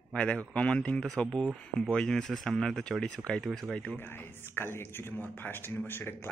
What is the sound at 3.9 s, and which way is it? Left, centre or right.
Speech, left.